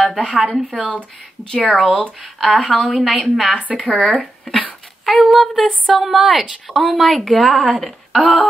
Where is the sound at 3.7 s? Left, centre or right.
Left.